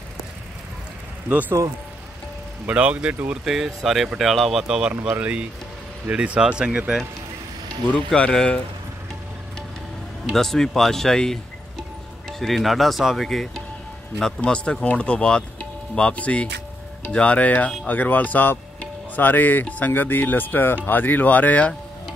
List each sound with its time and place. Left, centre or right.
1.6 s speech: right
2.6 s speech: centre
3.4 s speech: centre
7.6 s speech: centre
10.3 s speech: centre
14.2 s speech: centre